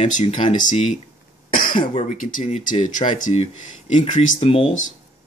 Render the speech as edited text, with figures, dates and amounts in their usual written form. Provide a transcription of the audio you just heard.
You can kind of see where we continue to try to increase the moles.